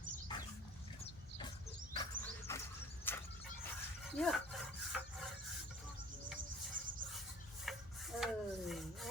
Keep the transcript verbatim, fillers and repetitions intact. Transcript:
เยอะ เออ.